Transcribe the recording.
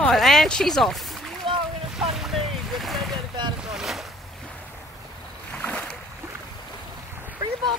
Oh, and she's off. You are in a funny mood. There's no doubt about it, Bonnie. Bring the ball.